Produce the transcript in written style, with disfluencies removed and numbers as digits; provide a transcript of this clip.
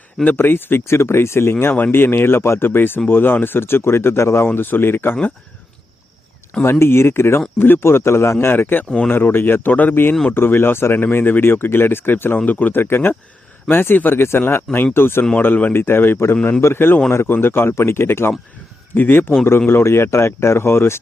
இந்த price fixed price இல்லைங்க. வண்டியை நேரில் பார்த்து பேசும்போது அனுசரித்து குறைத்து தரதா வந்து சொல்லியிருக்காங்க. வண்டி இருக்கிற இடம் விழுப்புரத்தில் தாங்க இருக்குது. ஓனருடைய தொடர்பு எண் மற்றும் விலாசம் ரெண்டுமே இந்த வீடியோக்கு கீழே டிஸ்கிரிப்ஷனில் வந்து கொடுத்துருக்கேங்க. மேசி ஃபர்கசனில் 9000 மாடல் வண்டி தேவைப்படும் நண்பர்கள் ஓனருக்கு வந்து கால் பண்ணி கேட்டுக்கலாம். இதே போன்று உங்களுடைய டிராக்டர், ஹார்வெஸ்டர்.